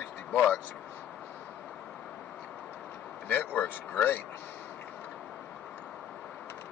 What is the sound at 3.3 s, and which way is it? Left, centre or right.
Speech, left.